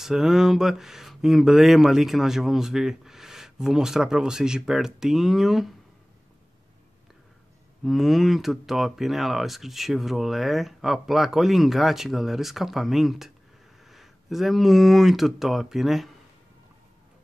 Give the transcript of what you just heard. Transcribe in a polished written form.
Samba, emblema ali que nós já vamos ver, vou mostrar para vocês de pertinho. Muito top, né? Olha lá, ó, escrito Chevrolet, a placa, olha o engate, galera, o escapamento. Mas é muito top, né?